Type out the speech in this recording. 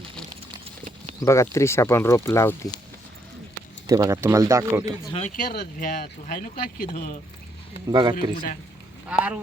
बघा, त्रिशा पण रोप लावती. ते बघा, तुम्हाला दाखवतो. बघा त्रिशा.